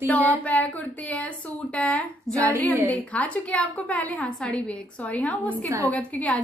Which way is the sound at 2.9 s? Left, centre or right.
Left.